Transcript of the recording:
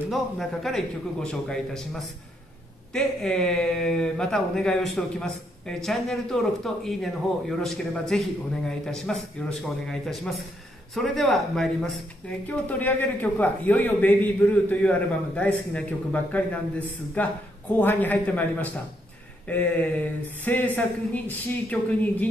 の中から1曲ご紹介いたします。で、またお願いをしておきます。チャンネル登録といいねの方よろしければぜひお願いいたします。よろしくお願いいたします。それでは参ります。今日取り上げる曲はいよいよベイビーブルーというアルバム、大好きな曲ばっかりなんですが、後半に入ってまいりました。制作に C 曲に銀